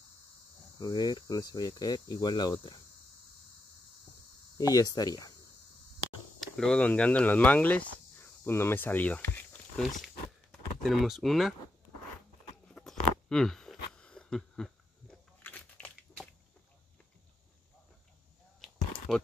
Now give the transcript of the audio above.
A ver, que no se vaya a caer. Igual la otra. Y ya estaría. Luego donde ando en los mangles, pues no me he salido. Entonces, aquí tenemos una.